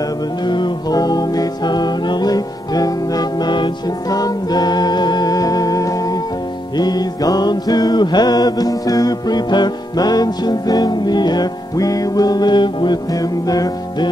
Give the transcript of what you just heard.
A new home eternally in that mansion someday. He's gone to heaven to prepare mansions in the air. We will live with him there.